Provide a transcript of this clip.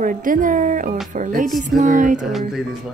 For a dinner or for ladies' night? Or ladies' night.